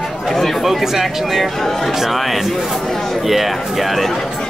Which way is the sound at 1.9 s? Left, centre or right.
Centre.